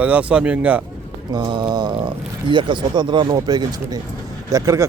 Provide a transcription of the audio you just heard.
ప్రజాస్వామ్యంగా ఈ యొక్క స్వతంత్రాన్ని ఉపయోగించుకుని ఎక్కడికక్కడ.